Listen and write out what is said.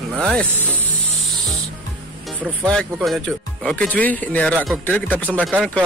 Nice. Perfect pokoknya cuy. Oke cuy, ini arak koktail kita persembahkan ke